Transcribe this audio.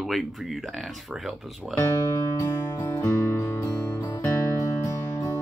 Waiting for you to ask for help as well.